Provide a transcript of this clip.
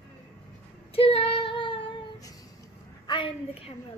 Ta-da! I am the camera.